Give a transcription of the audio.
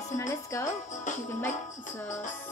So now let's go. You can make the.